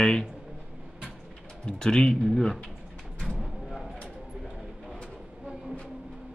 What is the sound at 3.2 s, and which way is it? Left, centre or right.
Vehicle, centre.